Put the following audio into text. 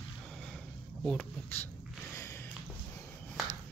Urbex.